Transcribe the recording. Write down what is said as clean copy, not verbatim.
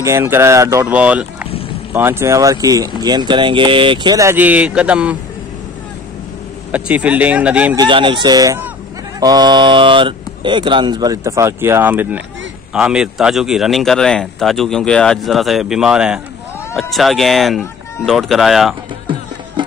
गेंद कराया, dot ball. पांचवें ओवर की गेंद करेंगे, खेला जी कदम, अच्छी फील्डिंग नदीम की जानिब से और एक रन पर इत्तेफाक किया आमिर ने। आमिर ताजू की रनिंग कर रहे हैं, ताजू क्योंकि आज ज़रा से बीमार हैं। अच्छा गेंद डॉट कराया।